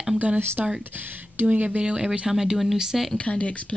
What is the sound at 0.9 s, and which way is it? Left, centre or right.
Speech, right.